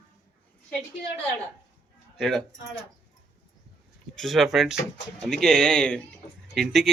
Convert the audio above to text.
ఏడా? చూసారా ఫ్రెండ్స్, అందుకే ఇంటికి.